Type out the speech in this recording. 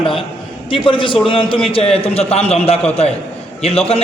ती परिस्थिती सोडून आणि तुम्ही तुमचा तामझाम दाखवताय. हे लोकांना.